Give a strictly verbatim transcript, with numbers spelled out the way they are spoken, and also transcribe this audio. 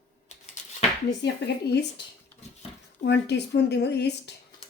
নিছি এক packet east, one teaspoon দিব ইস্ট।